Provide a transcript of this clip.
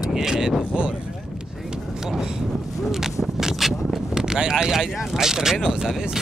Yeah, mejor. Hay terreno, ¿sabes?